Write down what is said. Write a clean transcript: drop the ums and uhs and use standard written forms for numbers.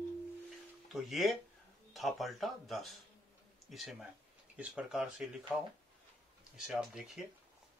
तो ये था पलटा 10। इसे मैं इस प्रकार से लिखा हूं, इसे आप देखिए।